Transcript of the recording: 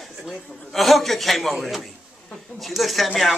A hooker came over to me. She looks at me.